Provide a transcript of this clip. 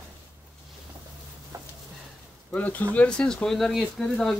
Böyle tuz verirseniz koyunların etleri daha